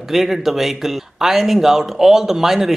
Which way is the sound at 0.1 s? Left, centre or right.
Centre.